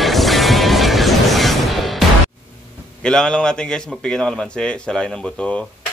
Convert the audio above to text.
Kailangan lang natin guys magpiga ng kalamansi, salain ng buto.